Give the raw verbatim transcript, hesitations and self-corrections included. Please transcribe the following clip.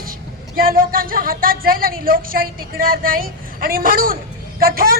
या लोकांच्या हातात जाईल आणि लोकशाही टिकणार नाही. आणि म्हणून कठोर.